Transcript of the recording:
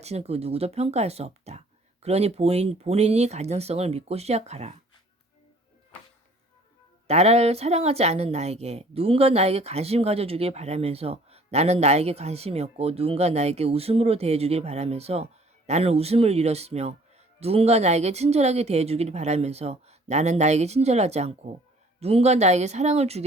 가치는 그 누구도 평가할 수 없다. 그러니 본인이 가능성을 믿고 시작하라. 나를 사랑하지 않은 나에게 누군가 나에게 관심 가져주길 바라면서 나는 나에게 관심이 없고, 누군가 나에게 웃음으로 대해주길 바라면서 나는 웃음을 잃었으며, 누군가 나에게 친절하게 대해주길 바라면서 나는 나에게 친절하지 않고, 누군가 나에게 사랑을 주길